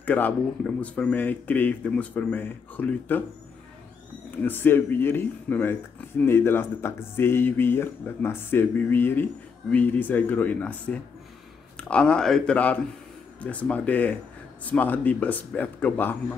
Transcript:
Krabu, den mus vermijd kreeft, den mus vermijd gluten. Sewiri, in het Nederlands den taki zeewier, dati na sewiwiri, wiri san e gro ini a se. Anga uiteraard den sma di besmet kba, ma.